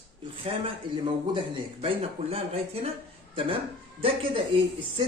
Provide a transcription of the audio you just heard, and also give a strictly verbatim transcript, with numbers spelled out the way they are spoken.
الخامة اللي موجودة هناك باينة كلها لغاية هنا، تمام. ده كده إيه الصدر.